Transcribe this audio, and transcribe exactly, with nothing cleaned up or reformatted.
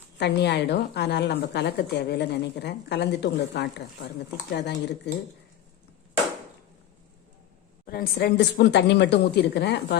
தண்ணி ஆகிடும். அதனால் நம்ம கலக்க தேவையில்லைன்னு நினைக்கிறேன். கலந்துட்டு உங்களுக்கு காட்டுறேன் பாருங்கள். திக்காக தான் இருக்குது ஃப்ரெண்ட்ஸ். ரெண்டு ஸ்பூன் தண்ணி மட்டும் ஊற்றிருக்கிறேன்.